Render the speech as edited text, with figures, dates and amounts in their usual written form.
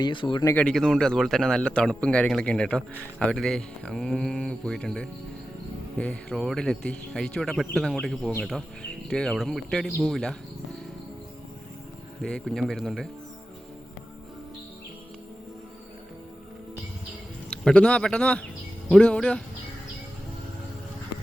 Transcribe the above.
ഈ സൂര്യനൊക്കെ അടിക്കുന്നതുകൊണ്ട് അതുപോലെ തന്നെ നല്ല തണുപ്പും കാര്യങ്ങളൊക്കെ ഉണ്ട് കേട്ടോ. അവരിതേ അങ്ങ് പോയിട്ടുണ്ട്. റോഡിലെത്തി. അഴിച്ചു വിട്ടാൽ പെട്ടെന്ന് അങ്ങോട്ടേക്ക് പോകും കേട്ടോ. അവിടെ വിട്ടേടിയും പോവില്ല. ദേ കുഞ്ഞൻ വരുന്നുണ്ട്. പെട്ടെന്ന് വാ, പെട്ടെന്ന് വാ, ഓടുക ഓടുക.